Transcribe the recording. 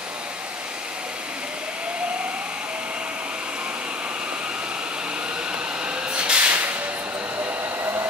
(no speech)